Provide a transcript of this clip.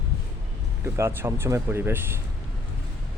একটু গা ছমছমে পরিবেশ।